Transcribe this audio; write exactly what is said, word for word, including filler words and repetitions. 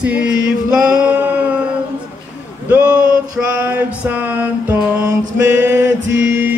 Native land, though tribes and tongues may differ.